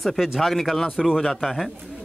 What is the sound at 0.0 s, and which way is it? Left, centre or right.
A woman's voice, centre.